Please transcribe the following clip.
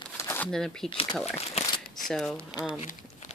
And then a peachy color. So,